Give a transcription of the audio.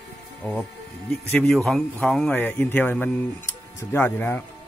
โอ้ CPU ของ Intel มันสุดยอดอยู่แล้ว